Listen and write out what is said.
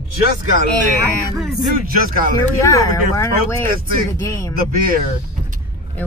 Just got lit. You just got lit. Here we are. We're on our way to the game. The beer.